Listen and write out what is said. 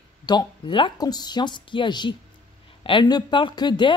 Dans la conscience qui agit. Elle ne parle que d'elle.